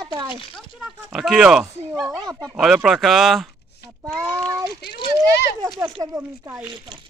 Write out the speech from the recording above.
Aqui, ó. Senhor, ó, papai. Olha pra cá. Papai. Eita, meu Deus, que eu vou me cair, pai.